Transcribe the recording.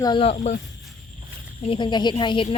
เลาะๆเบิ่ง อันนี้เพิ่นก็เฮ็ดไร่เฮ็ดน